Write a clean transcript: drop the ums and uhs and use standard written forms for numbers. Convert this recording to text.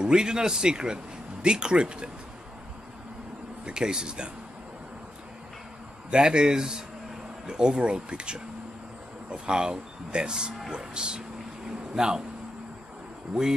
Original secret decrypted. The case is done. That is the overall picture of how DES works. Now, we